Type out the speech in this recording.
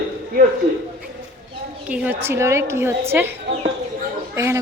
কি হচ্ছিল রে, কি হচ্ছে এখানে?